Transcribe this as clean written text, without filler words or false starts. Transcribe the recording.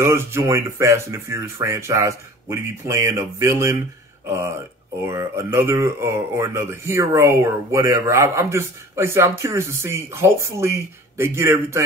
Does join the Fast and the Furious franchise, would he be playing a villain or another hero or whatever? I'm just, like I said, I'm curious to see. Hopefully they get everything.